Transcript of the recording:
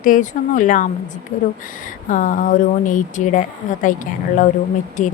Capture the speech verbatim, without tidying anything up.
പ്രത്യേകിച്ചൊന്നുമില്ല, അമ്മച്ചിക്കൊരു ഒരു നെയ്റ്റിയുടെ തയ്ക്കാനുള്ള ഒരു മെറ്റീരിയൽ.